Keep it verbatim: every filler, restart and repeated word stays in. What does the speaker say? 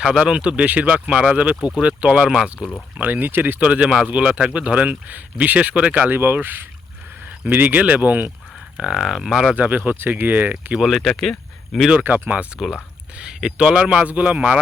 সাধারণত বেশিরভাগ মারা যাবে পুকুরের তলার মাছগুলো, মানে নিচের স্তরে যে মাছগুলো থাকবে, ধরেন বিশেষ করে কালীবাউস, মৃগেল এবং মারা যাবে হচ্ছে গিয়ে কি বলে এটাকে, মিরর কাপ মাছগুলা। এই তলার মাছগুলা মারা।